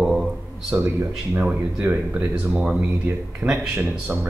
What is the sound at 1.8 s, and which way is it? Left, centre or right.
Speech, right.